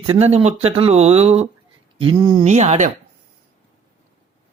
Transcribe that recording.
చిన్నని ముచ్చటలు ఇన్ని ఆడాం.